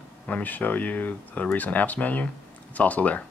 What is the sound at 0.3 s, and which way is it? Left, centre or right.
Speech, left.